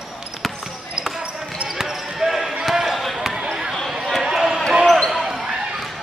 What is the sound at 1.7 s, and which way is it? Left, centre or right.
Basketball bounce, centre.